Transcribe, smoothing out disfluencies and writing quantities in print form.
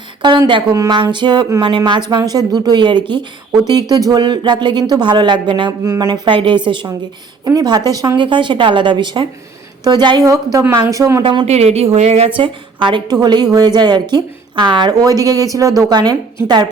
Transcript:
কারণ দেখো মাংস মানে মাছ মাংস দুটোই আর কি, অতিরিক্ত ঝোল রাখলে কিন্তু ভালো লাগবে না, মানে ফ্রাইড রাইসের সঙ্গে। এমনি ভাতের সঙ্গে খায় সেটা আলাদা বিষয়। তো যাই হোক, তো মাংস মোটামুটি রেডি হয়ে গেছে, আর একটু হলেই হয়ে যায় আর কি। আর ও এদিকে গেছিলো দোকানে, তারপর।